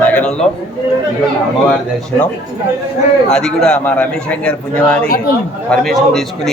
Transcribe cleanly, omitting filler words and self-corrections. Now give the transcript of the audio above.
నగరంలో ఈరోజు అమ్మవారి దర్శనం, అది కూడా మా రమేష్ గారి పుణ్యమాని పర్మిషన్ తీసుకుని.